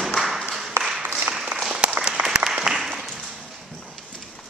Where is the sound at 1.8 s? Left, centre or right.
Right.